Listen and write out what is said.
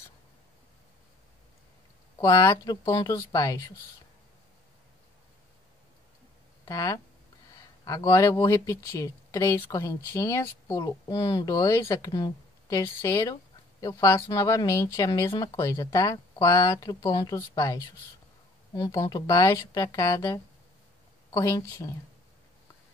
Quatro pontos baixos, tá? Agora eu vou repetir três correntinhas, pulo um, dois, aqui no terceiro eu faço novamente a mesma coisa, tá? Quatro pontos baixos, um ponto baixo para cada correntinha.